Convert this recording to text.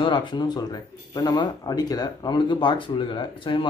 இன்னொரு ஆப்ஷனும் சொல்கிறேன். இப்போ நம்ம அடிக்கலை, நம்மளுக்கு பாக்ஸ் விழுகலை. சேம்.